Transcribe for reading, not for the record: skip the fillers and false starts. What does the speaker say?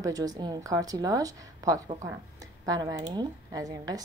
به جز این cartilage پاک بکنم. بنابراین از این.